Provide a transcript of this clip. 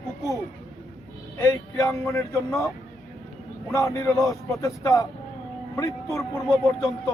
কুকু এই ক্রীড়াঙ্গনের জন্য ওনার নিরলস প্রচেষ্টা মৃত্যুর পূর্ব পর্যন্ত।